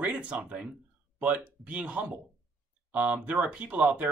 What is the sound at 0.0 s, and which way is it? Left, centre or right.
Speech, centre.